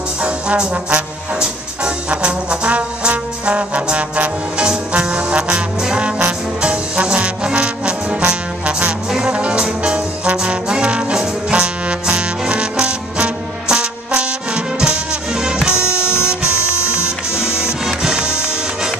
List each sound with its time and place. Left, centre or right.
0.2 s trombone: right
2.0 s trombone: right
9.3 s music: centre